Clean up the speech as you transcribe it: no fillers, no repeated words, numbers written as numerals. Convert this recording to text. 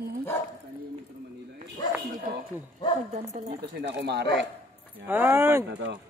Kita niyo yung Metro Manila. Ito, Hagdan pala. Dito sina Kumare. Yan, Ah. part na to.